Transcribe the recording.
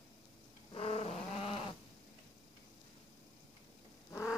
(no speech)